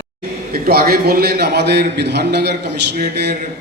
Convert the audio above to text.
একটু আগে বললেন আমাদের বিধাননগর কমিশনারেটের।